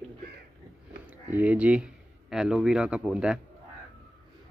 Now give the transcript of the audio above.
ये जी एलोवेरा का पौधा है।